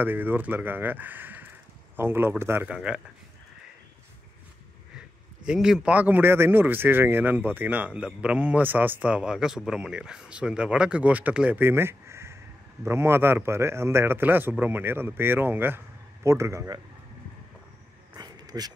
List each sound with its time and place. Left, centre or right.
0.0 s speech: right
2.6 s speech: centre
4.9 s a man's voice: centre; by 15.8 s right
16.3 s a man's voice: right
18.1 s a sound: right